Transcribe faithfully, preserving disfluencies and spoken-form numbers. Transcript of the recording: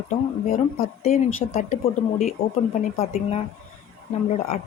வெறும் பத்தே நிமிஷம் தட்டு போட்டு மூடி ஓப்பன் பண்ணி பார்த்திங்கன்னா நம்மளோட.